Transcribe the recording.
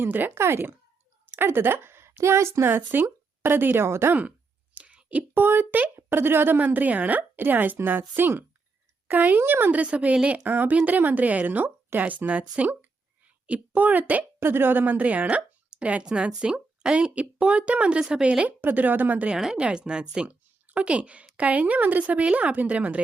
കാര്യം. അടുത്തത് രാജ്നാഥ് സിംഗ് പ്രതിരോധം. ഇപ്പോഴത്തെ പ്രതിരോധ മന്ത്രിയാണ് രാജ്നാഥ് സിംഗ്. കഴിഞ്ഞ മന്ത്രിസഭയിലെ ആഭ്യന്തര മന്ത്രിയായിരുന്നു രാജ്നാഥ് സിംഗ്. ഇപ്പോഴത്തെ പ്രതിരോധ മന്ത്രിയാണ് രാജ്നാഥ് സിംഗ്, അല്ലെങ്കിൽ ഇപ്പോഴത്തെ മന്ത്രിസഭയിലെ പ്രതിരോധ മന്ത്രിയാണ് രാജ്നാഥ് സിംഗ്. ഓക്കെ, കഴിഞ്ഞ മന്ത്രിസഭയിലെ ആഭ്യന്തരമന്ത്രി.